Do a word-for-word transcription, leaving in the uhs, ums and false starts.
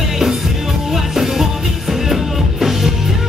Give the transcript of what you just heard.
Do what you want me to.